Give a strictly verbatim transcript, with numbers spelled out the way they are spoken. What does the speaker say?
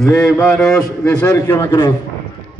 De manos de Sergio Macroz.